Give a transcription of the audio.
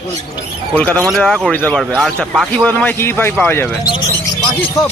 কলকাতার মধ্যে দাদা করে দিতে পারবে। আচ্ছা, পাখি বলে তোমায় কী কী পাখি পাওয়া যাবে? পাখি সব।